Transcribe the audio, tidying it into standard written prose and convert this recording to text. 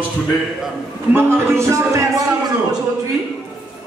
Today. Nous disons merci aujourd'hui.